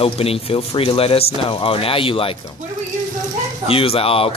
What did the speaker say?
Opening, feel free to let us know. Oh, now you like them. What do we use those headphones? You was like, oh, okay.